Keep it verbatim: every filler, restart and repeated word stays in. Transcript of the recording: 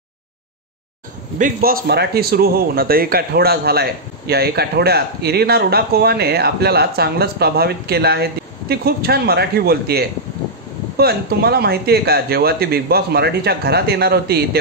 Big boss Marathi सुरू होऊन आता एक आठवडा झालाय. या एक आठवड्यात इरिना रुडाकोवाने आपल्याला चांगलंच प्रभावित केलं आहे. ती खूप छान मराठी बोलतीये. पण तुम्हाला माहिती आहे का, जेव्हा ती बिग बॉस मराठीच्या घरात येणार होती.